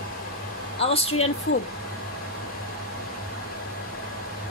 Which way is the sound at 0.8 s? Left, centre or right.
Centre.